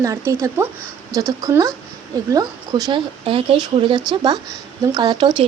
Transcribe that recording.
নাড়তেই থাকবো যতক্ষণ না এগুলো খোসা একাই সরে যাচ্ছে বা একদম কালারটাও চেঞ্জ।